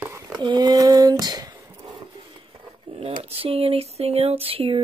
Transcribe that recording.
And not seeing anything else here.